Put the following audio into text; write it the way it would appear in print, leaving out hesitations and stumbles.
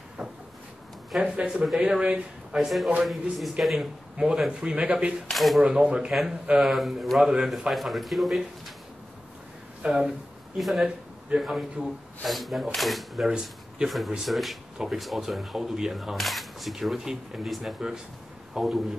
CAN flexible data rate, I said already this is getting more than 3 megabit over a normal CAN rather than the 500 kilobit. Ethernet we are coming to, and then of course there is different research topics also in how do we enhance security in these networks, how do we